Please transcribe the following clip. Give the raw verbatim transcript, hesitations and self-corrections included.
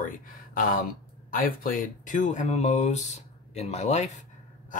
Um, I've played two M M Os in my life.